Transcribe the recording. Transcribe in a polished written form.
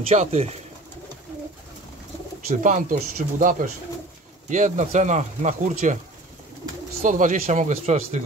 Ciaty, czy Pantosz, czy Budapeszt. Jedna cena na hurcie 120 mogę sprzedać z tych.